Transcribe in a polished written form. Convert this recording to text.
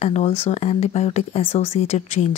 and also antibiotic associated changes.